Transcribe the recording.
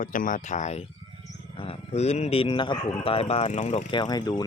ก็จะมาถ่าย พื้นดินนะครับผมใต้บ้านน้องดอกแก้วให้ดู